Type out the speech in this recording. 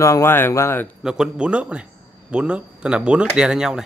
Loa ngoài là nó quấn 4 lớp này, 4 lớp, tức là 4 lớp đè lên nhau này.